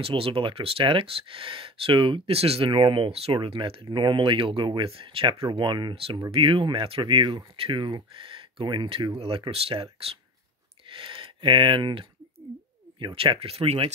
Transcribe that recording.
Principles of Electrostatics. So this is the normal sort of method. Normally you'll go with chapter 1, some review, math review, 2, go into electrostatics. And, you know, chapter 3 might